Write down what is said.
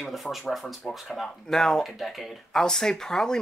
When the first reference books come out in Now, like a decade. I'll say probably.